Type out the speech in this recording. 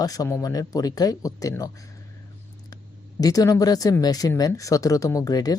সমমানের পরীক্ষায় উত্তীর্ণ। দ্বিতীয় নম্বরে আছে মেশিন ম্যান, 17তম গ্রেডের।